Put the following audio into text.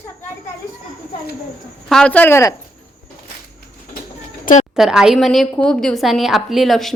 सकाळी त्याली स्कूटी चालू धरतो. हा, चल घरात चल. तर आई म्हणे खूप दिवसांनी आपली लक्ष्मी.